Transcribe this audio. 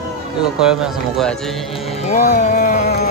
이거 걸으면서 먹어야지. 우와.